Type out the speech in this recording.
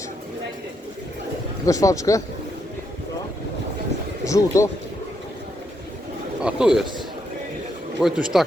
Weszwaczkę? Żółto. A tu jest. Wojtuś tak.